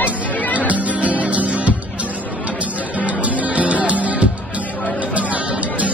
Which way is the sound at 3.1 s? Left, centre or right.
Right.